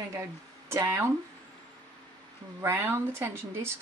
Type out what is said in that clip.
Going to go down, round the tension disc.